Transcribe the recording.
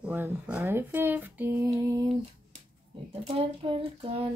1 5 15 with the purple color.